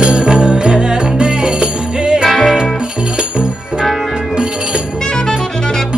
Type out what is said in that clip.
Hey, hey.